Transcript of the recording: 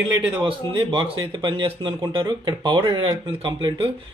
Light అయితే వస్తుంది, box అయితే పనిచేస్తుంది అనుకుంటారు. ఇక్కడ power adapter complaint.